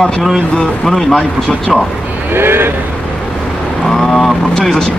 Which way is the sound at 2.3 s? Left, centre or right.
Right.